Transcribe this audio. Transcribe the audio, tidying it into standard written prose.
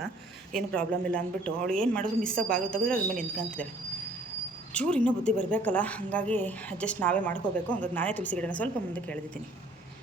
ಏನು ಪ್ರಾಬ್ಲಮ್ ಇಲ್ಲ ಅಂದ್ಬಿಟ್ಟು ಅವಳು ಏನು ಮಾಡಿದ್ರು ಮಿಸ್ಸಾಗಿ ಬಾಗಿಲು ತೆಗೆದ್ರೆ ಅದ್ರ ಮೇಲೆ ನಿಂತ್ಕೊಂತಿದ್ದಾಳೆ. ಚೂರು ಇನ್ನೂ ಬುದ್ಧಿ ಬರಬೇಕಲ್ಲ, ಹಾಗಾಗಿ ಅಡ್ಜಸ್ಟ್ ನಾವೇ ಮಾಡ್ಕೋಬೇಕು. ಹಂಗಾಗಿ ನಾನೇ ತುಳಸಿ ಗಿಡನ ಸ್ವಲ್ಪ ಮುಂದಕ್ಕೆ ಎಳೆದಿದ್ದೀನಿ.